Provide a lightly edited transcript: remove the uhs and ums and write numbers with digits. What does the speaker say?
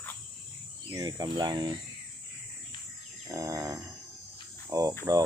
นี่กำลัง ออกดอก